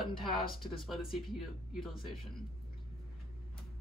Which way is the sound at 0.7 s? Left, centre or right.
Centre.